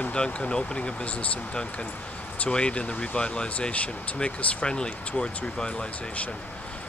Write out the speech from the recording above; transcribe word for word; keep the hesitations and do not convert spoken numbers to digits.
In Duncan, opening a business in Duncan to aid in the revitalization, to make us friendly towards revitalization.